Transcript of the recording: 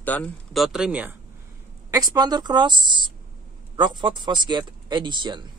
Dan door trimnya. Xpander Cross Rockford Fosgate Edition.